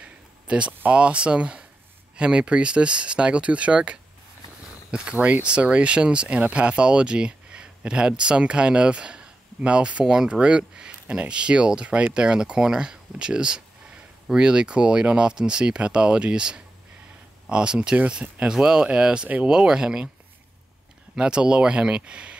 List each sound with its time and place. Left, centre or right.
0.0 s a sound: centre
0.7 s speech: centre
21.2 s speech: centre